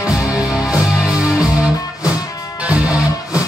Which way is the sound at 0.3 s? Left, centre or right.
Centre.